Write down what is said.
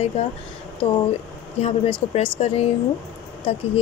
तो यहाँ पर मैं इसको प्रेस कर रही हूँ ताकि ये।